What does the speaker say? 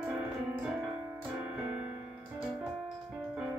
(no speech)